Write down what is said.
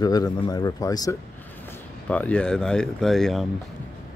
Good, and then they replace it. But yeah, they.